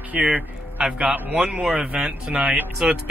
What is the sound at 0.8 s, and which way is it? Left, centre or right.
Speech, centre.